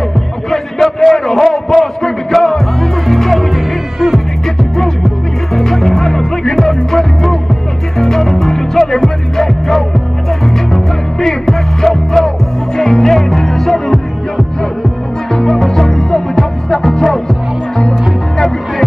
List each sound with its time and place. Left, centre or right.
0.5 s a sound: centre
2.0 s music: centre
5.0 s music: centre
15.3 s music: centre